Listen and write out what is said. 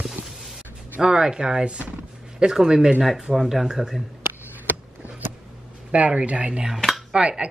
All right, guys. It's going to be midnight before I'm done cooking. Battery died now. All right, I